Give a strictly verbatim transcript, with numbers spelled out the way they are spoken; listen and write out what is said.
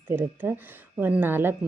ಇರುತ್ತೆ. ಒಂದು ನಾಲ್ಕು.